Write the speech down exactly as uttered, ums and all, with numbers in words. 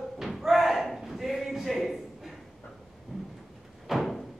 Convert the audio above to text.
Friend, Damien Chase.